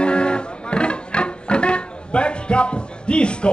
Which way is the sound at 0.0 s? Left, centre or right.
Left.